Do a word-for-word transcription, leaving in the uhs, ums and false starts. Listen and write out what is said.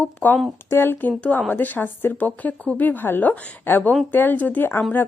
খুব কম তেল কিন্তু আমাদের স্বাস্থ্যের পক্ষে খুবই ভালো এবং তেল যদি আমরা